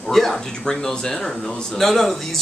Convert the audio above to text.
Yeah. Did you bring those in, or are those? No, these.